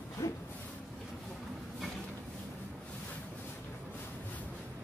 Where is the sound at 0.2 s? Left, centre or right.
Left.